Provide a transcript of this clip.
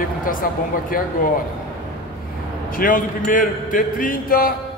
Como tá essa bomba aqui agora. Tiramos o primeiro T30.